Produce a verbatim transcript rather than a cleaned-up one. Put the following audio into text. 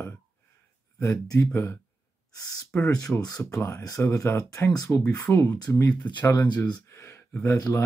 That deeper spiritual supply, so that our tanks will be full to meet the challenges that lie.